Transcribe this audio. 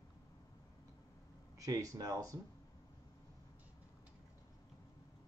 Chase Nelson.